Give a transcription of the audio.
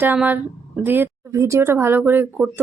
আমার দিয়ে ভিডিওটা ভালো করে করতে।